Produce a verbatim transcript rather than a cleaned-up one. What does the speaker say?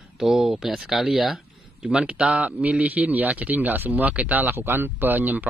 Tuh banyak sekali ya. Cuman kita milihin ya, jadi nggak semua kita lakukan penyemprotan.